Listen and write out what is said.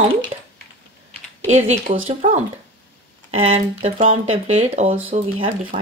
Is equals to prompt, and the prompt template also we have defined.